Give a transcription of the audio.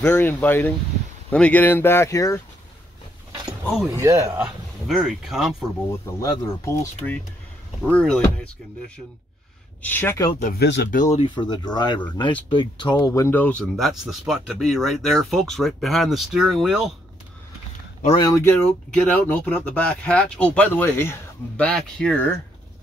Very inviting. Let me get in back here. Oh yeah, very comfortable with the leather upholstery. Really nice condition. Check out the visibility for the driver. Nice big tall windows, and that's the spot to be right there, folks, right behind the steering wheel. All right, I'm gonna get out and open up the back hatch. Oh, by the way, back here,